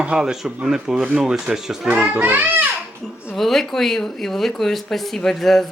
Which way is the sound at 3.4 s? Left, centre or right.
Centre.